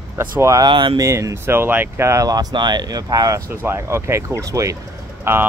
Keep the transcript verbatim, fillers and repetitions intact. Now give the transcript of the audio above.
That's why I'm in. So like uh, last night, you know, Paris was like, okay, cool, sweet. Um,